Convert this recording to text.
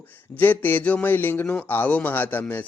જે તેજોમય લિંગનું આવું મહાત્મ્ય.